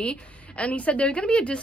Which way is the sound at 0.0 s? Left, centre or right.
Left.